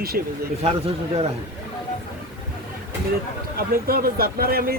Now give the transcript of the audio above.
650 টাকা রাখেন। আপনি তো আপনারে আমি।